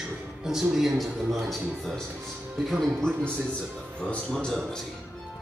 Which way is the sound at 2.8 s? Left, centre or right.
Centre.